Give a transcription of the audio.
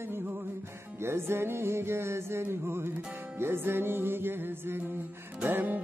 Oy, gezeni gezeni oy, gezeni gezeni ben.